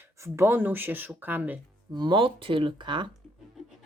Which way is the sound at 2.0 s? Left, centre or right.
Right.